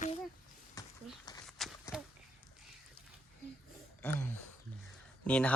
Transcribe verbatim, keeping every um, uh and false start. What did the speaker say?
อืม นี่นะครับ